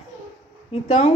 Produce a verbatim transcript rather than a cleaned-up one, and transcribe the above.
Então,